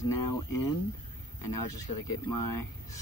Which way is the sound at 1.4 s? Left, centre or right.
Left.